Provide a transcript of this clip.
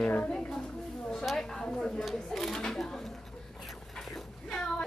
Should I add some more to slow mine down? No.